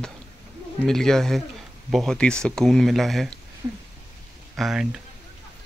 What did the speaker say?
मिल गया है, बहुत ही सुकून मिला है। एंड।